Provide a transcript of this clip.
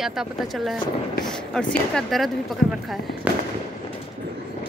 आता पता चल रहा है और सिर का दर्द भी पकड़ रखा है।